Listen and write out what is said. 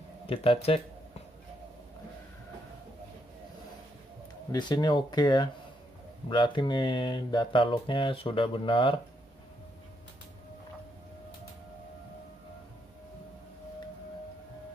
Kita cek. Di sini oke ya. Berarti nih data lognya sudah benar.